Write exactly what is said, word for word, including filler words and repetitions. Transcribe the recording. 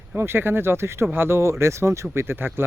এবং সেখানে যথেষ্ট ভালো রেসপন্সও পেতে থাকলাম।